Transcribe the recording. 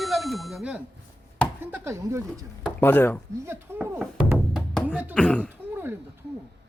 라는 게 뭐냐면 펜닥과 연결돼 있잖아요. 맞아요. 이게 통으로 국내 뚜껑이 통으로 열립니다. 통으로.